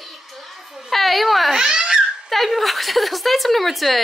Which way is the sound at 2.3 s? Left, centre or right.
Centre.